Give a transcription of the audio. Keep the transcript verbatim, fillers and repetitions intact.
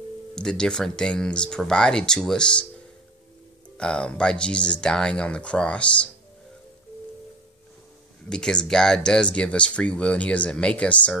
The different things provided to us um, by Jesus dying on the cross, because God does give us free will and he doesn't make us serve.